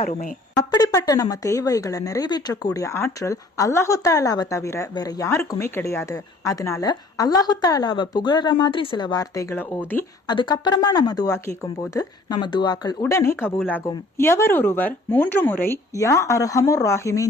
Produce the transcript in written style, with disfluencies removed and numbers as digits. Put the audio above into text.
யாருமே. அப்படிப்பட்ட நம்ம தேவைகளை நிறைவேற்றக்கூடிய ஆற்றல் அல்லாஹு தாலாவை தவிர வேற யாருக்குமே கிடையாது. அதனால அல்லாஹு தாலாவை புகழற மாதிரி சில வார்த்தைகளை ஓதி அதுக்கப்புறமா நம்ம துவா கேட்கும் போது நம்ம துவாக்கள் உடனே கபூலாகும். எவர் ஒருவர் 3 முறை யா அர்ஹமுர் ராஹிமீன்.